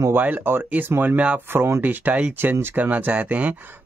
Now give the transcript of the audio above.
Mobile और इस mobile में आप front style change करना चाहते हैं।